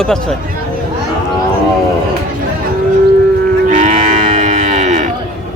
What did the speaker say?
পাশে।